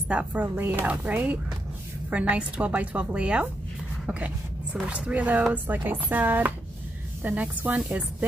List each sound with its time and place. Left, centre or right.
0.1 s a woman's voice: right
4.8 s speech: centre